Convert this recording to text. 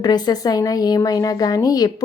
Dresses అయినా ఏమైనా కానీ.